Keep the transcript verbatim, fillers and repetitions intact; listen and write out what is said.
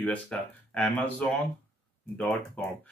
U S का, Amazon dot com.